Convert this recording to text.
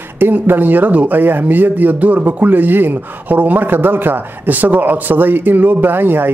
In dhalinyaradu ay ahmiyad iyo doorba ku leeyihiin horumarka dalka, isagoo codsaday in loo baahan yahay.